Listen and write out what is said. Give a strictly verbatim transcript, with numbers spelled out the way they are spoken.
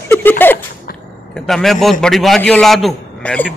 कहता मैं बहुत बड़ी माँ की औलाद हूँ, मैं भी।